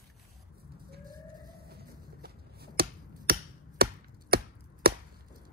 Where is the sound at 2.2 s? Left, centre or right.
Right.